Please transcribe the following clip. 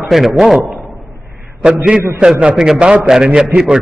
Saying it won't. But Jesus says nothing about that, and yet people are